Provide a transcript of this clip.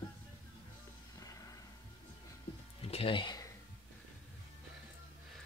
Okay.